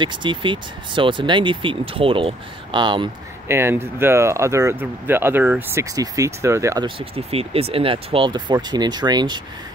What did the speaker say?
60 feet, so it's a 90 feet in total. And the other 60 feet, the other 60 feet is in that 12 to 14 inch range.